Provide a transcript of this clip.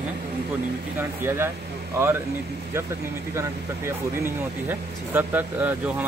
उनको नियमितीकरण किया जाए और जब तक नियमितीकरण की प्रक्रिया पूरी नहीं होती है तब तक जो हमारे।